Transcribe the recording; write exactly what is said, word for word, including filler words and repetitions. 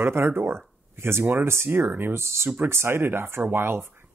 up at her door because he wanted to see her, and he was super excited after a while of